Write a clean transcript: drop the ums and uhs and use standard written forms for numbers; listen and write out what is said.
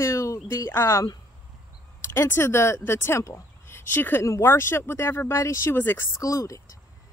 The temple. She couldn't worship with everybody. She was excluded.